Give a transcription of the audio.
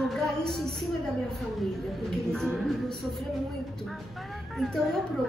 Jogar isso em cima da minha família, porque eles iam sofrer muito. Então eu